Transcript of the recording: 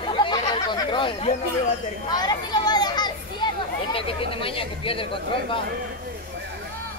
Pierde el control. Yo no me iba a hacer. Ahora sí lo voy a dejar ciego. Este que tiene maña que pierde el control, va.